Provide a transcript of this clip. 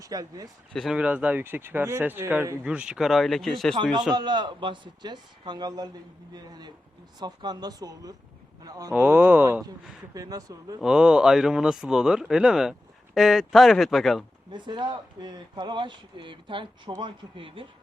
Hoş geldiniz. Sesini biraz daha yüksek çıkar, Bugün, ses çıkar, gür çıkar aile ki Bugün ses duyulsun. Kangallarla bahsedeceğiz. Kangallarla ilgili hani safkan nasıl olur? Hani Anadolu çoban köpeği nasıl olur? Oo, ayrımı nasıl olur? Öyle mi? Tarif et bakalım. Mesela Karabaş bir tane çoban köpeğidir.